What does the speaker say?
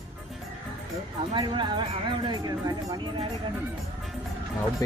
അവൻ എവിടെ വയ്ക്കണം? മണിയനാരെ കണ്ടില്ല. അവൻ.